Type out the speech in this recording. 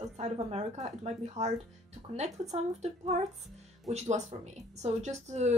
Outside of America, it might be hard to connect with some of the parts, which it was for me. So just to